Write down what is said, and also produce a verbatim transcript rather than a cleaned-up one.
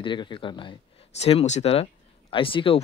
धीरे करके करना है। सेम उसी तरह आईसी का।